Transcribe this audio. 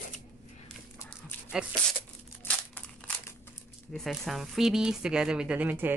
Extra. These are some freebies together with the limited.